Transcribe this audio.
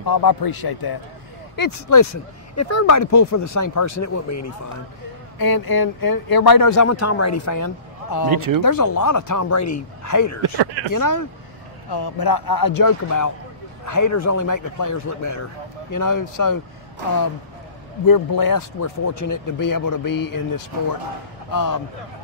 Bob, I appreciate that. Listen, if everybody pulled for the same person, it wouldn't be any fun. And everybody knows I'm a Tom Brady fan. Me too. There's a lot of Tom Brady haters, you know? But I joke about haters only make the players look better, you know? So we're blessed, we're fortunate to be able to be in this sport.